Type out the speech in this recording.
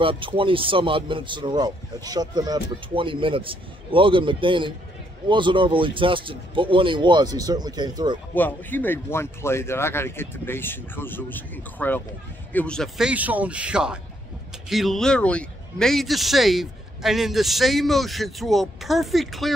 About 20 some odd minutes in a row. Had shut them out for 20 minutes. Logan McNaney wasn't overly tested, but when he was, he certainly came through. Well, he made one play that I got to get to Mason because it was incredible. It was a face-on shot. He literally made the save and in the same motion threw a perfect clear.